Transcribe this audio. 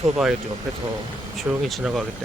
오토바이도 옆에서 조용히 지나가기 때문에.